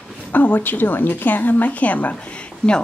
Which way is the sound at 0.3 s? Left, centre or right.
Left.